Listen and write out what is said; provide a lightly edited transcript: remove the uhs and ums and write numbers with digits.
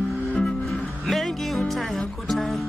Mengi utayakuta.